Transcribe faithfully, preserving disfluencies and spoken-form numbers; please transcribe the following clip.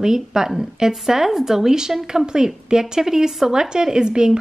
Delete button. It says deletion complete. The activity you selected is being